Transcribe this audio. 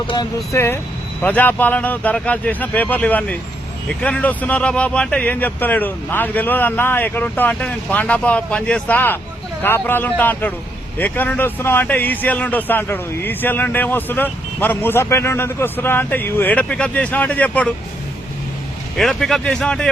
చూస్తే ప్రజాపాలన దరఖాస్తు చేసిన పేపర్లు ఇవన్నీ. ఎక్కడి నుండి వస్తున్నారా బాబు అంటే ఏం చెప్తలేడు. నాకు తెలియదు అన్నా, ఎక్కడ ఉంటావు అంటే నేను పాండా పనిచేస్తా, కాపురాలు ఉంటా అంటాడు. ఎక్కడ నుండి వస్తున్నావు అంటే ఈసీఎల్ నుండి వస్తా అంటాడు. ఈసీఎల్ నుండి ఏమొస్తున్నాడు మరి మూసాపేట నుండి ఎందుకు వస్తున్నా అంటే ఇవి ఏడ పికప్ చేసినావు అంటే చెప్పాడు. ఏడ పికప్ చేసినావు అంటే.